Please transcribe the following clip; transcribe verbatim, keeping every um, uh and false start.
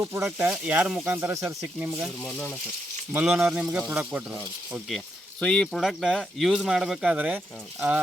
Product ಯಾರ ಮುಖಾಂತರ sir ಸಿಕ್ ನಿಮ್ಗೆ? ಮಲ್ಲಣ್ಣ ಸರ್. ಮಲ್ಲೋನವ್ರು ನಿಮಗೆ ಪ್ರಾಡಕ್ಟ್ ಕೊಟ್ಟರು. ಓಕೆ, ಸೊ ಈ ಪ್ರಾಡಕ್ಟ್ ಯೂಸ್ ಮಾಡಬೇಕಾದ್ರೆ.